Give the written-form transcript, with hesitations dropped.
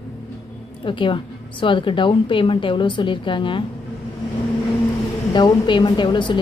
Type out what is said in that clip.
ஓகேவா? ஸோ அதுக்கு down payment எவ்வளோ சொல்லியிருக்காங்க? டவுன் பேமெண்ட் எவ்வளோ சொல்லி?